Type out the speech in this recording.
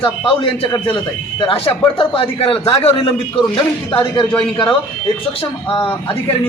पाऊल यांच्याकडे चलत आहे. तर अशा बडतर्फ अधिकाऱ्याला जागेवर निलंबित करून नवीन तिथं अधिकारी जॉईनिंग करावं, एक सक्षम अधिकारी.